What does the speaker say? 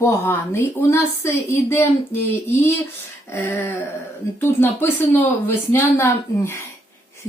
Поганий у нас іде, і тут написано весняна.